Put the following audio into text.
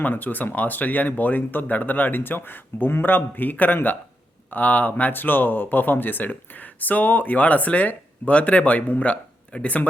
మనం చూసాం. ఆస్ట్రేలియాని బౌలింగ్తో దడదడాడించాం. బుమ్రా భీకరంగా ఆ మ్యాచ్లో పర్ఫామ్ చేశాడు. సో ఇవాళ అసలే birthday bye Bumrah, December.